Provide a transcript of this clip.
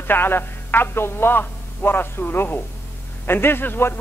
Ta'ala, Abdullah wa Rasuluhu. And this is what